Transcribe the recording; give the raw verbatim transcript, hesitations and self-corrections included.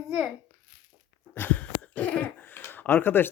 Arkadaşlar.